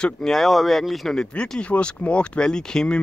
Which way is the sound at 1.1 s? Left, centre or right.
Centre.